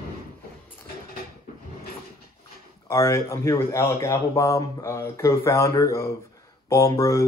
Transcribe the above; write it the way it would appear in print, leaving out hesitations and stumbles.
All right, I'm here with Alec Applebaum, co-founder of Baum Bros.